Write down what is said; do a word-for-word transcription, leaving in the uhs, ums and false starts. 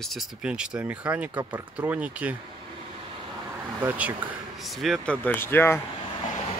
Шестиступенчатая механика, парктроники, датчик света, дождя.